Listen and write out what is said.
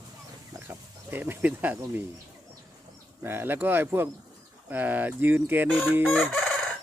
นะครับแพ้ไม่เป็นท่าก็มี นะแล้วก็ไอ้พวก ยืนแกนดี